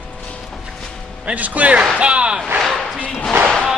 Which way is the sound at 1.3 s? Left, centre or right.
Right.